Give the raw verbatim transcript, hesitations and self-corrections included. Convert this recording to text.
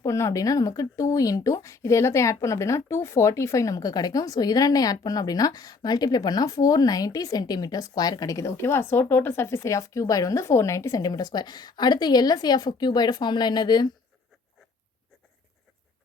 பண்ணோம் அப்படின்னா நமக்கு டூ இன்டூ இது எல்லாத்தையும் ஆட் பண்ணோம் அப்படின்னா two forty five நமக்கு கிடைக்கும். ஸோ இது ரெண்டையும் ஆட் பண்ணோம் அப்படின்னா மல்டிப்ளை பண்ணால் four ninety centimetre square கிடைக்குது, ஓகேவா? So total surface area of cuboid வந்து four ninety centimetre square. அடுத்து LSA of cuboid formula என்னது?